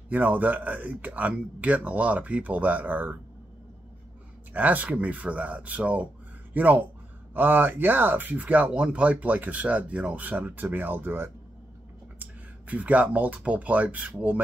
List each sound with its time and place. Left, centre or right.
0.1 s speech: right
4.6 s speech: centre